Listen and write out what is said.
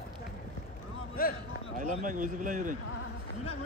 Aylanmang, o'zi bilan yuring.